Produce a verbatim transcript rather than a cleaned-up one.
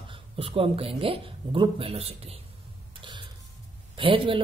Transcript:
उसको हम कहेंगे group velocity. Phase velocity.